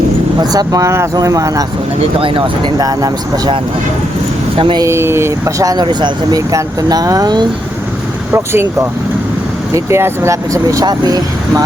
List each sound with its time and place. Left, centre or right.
0.3 s speech: right
2.7 s speech: right
4.9 s speech: right
5.7 s speech: right
6.5 s speech: right
8.3 s speech: right
10.8 s speech: right